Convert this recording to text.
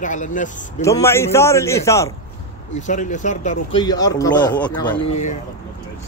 على النفس. ثم إيثار الايثار. إيثار الايثار ده رقي أرقى بقى. الله أكبر. يعني.